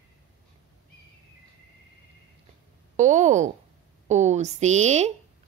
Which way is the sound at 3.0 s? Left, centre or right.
Right.